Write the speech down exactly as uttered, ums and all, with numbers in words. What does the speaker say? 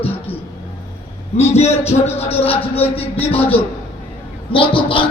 থাকি। নিজের ছোটখাটো রাজনৈতিক বিভাজন, মত।